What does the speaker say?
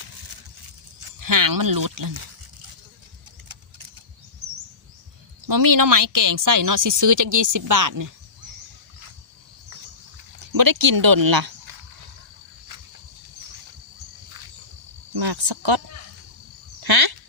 หางมันหลุดแล้วนะ บ่มีหน่อไม้แกงใส่เนาะ สิซื้อจัก 20 บาทเนี่ย บ่ได้กินดนล่ะ หมากสะกอต ฮะ?